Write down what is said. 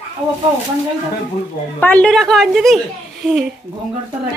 पल्लू रखो अंजलि। घूंघट तो।